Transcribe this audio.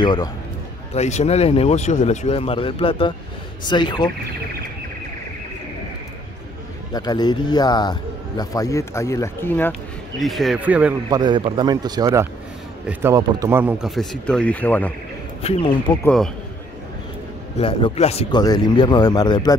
De Oro. Tradicionales negocios de la ciudad de Mar del Plata, Seijo, la galería Lafayette ahí en la esquina. Y dije, fui a ver un par de departamentos y ahora estaba por tomarme un cafecito y dije, bueno, filmo un poco lo clásico del invierno de Mar del Plata.